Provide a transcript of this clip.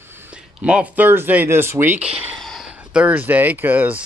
I'm off Thursday this week. Thursday, because